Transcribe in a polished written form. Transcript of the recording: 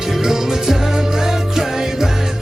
รู้ว่าเธอรักใครรัก